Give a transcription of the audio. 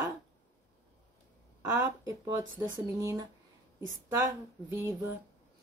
A hipótese dessa menina está viva.